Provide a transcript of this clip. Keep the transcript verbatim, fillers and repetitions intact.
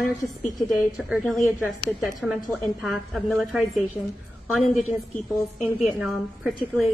To speak today to urgently address the detrimental impact of militarization on indigenous peoples in Vietnam, particularly.